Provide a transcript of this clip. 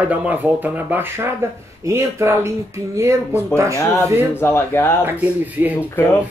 Dar uma volta na Baixada, entra ali em Pinheiro, quando está chovendo, nos alagados, aquele verde no campo.